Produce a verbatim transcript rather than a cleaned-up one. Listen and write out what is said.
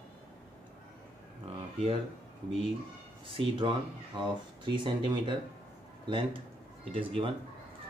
Uh, here B C drawn of three centimeter length it is given.